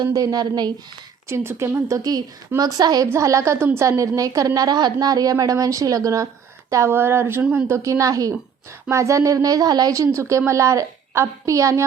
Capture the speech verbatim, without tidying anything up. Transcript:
देणार नाही. चिंचुके म्हणतो की मग साहेब, झाला का तुमचा निर्णय? करणार आहात ना आर्या मॅडमांशी लग्न? त्यावर अर्जुन म्हणतो की नाही, माझा निर्णय झाला आहे चिंचुके, मला आप्पी आणि.